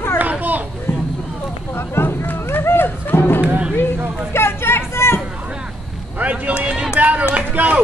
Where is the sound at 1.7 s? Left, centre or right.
Left.